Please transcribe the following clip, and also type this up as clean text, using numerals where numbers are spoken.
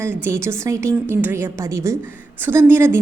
ஜேஜூஸ் writing. இன்றைய பதிவு சுதந்திர தின.